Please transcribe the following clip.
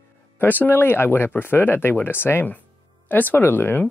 Personally, I would have preferred that they were the same. As for the lume,